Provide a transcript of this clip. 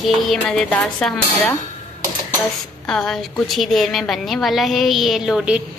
ये मज़ेदार सा हमारा बस कुछ ही देर में बनने वाला है ये लोडेड।